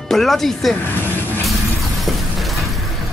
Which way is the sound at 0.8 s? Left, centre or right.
Left.